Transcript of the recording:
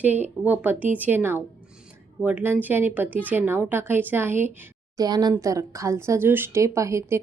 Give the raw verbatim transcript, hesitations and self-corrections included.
व पतीचे नाव, वडिलांचे आणि पतीचे नाव टाकायचं आहे. त्यानंतर खालचा जो स्टेप आहे ते.